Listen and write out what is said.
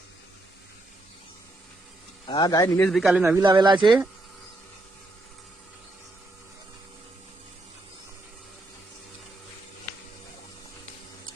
આ ગાય નિલેશભાઈ કાલે નવી લાવેલા છે.